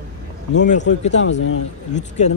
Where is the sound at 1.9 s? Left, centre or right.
Centre.